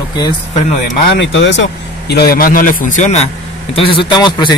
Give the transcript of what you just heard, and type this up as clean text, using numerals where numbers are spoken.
Lo que es freno de mano y todo eso, y lo demás no le funciona. Entonces estamos procediendo.